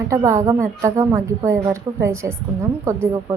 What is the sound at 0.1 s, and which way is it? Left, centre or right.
A woman's voice, centre.